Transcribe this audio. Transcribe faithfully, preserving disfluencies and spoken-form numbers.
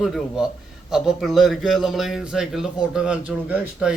രൂപ. അപ്പോൾ പിള്ളേർക്ക് നമ്മൾ ഈ സൈക്കിളിന്റെ ഫോട്ടോ കാണിച്ചു കൊടുക്കുക, ഇഷ്ടമായി.